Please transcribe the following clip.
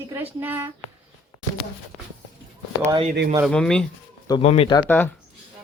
કૃષ્ણ. તો આવી રહી મારા મમ્મી. તો મમ્મી, ટાટા.